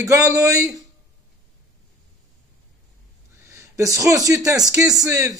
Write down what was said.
בגלוי, בזכות י"ט כסלו.